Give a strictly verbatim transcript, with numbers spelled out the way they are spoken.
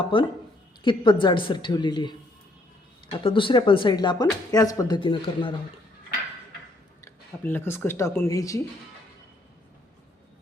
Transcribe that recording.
आपण कितपत जाडसर ठेवलेली आहे. आता दुसऱ्या पण साईडला आपण याच पद्धतीनं करणार आहोत. आपल्याला खसखस टाकून घ्यायची.